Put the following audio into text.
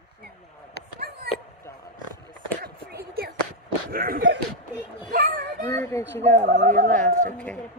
She loves dogs. She is such a dog. Where did you go? You left. Okay.